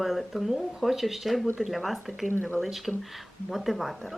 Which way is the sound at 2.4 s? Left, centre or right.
Left.